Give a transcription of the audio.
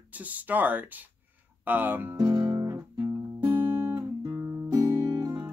To start,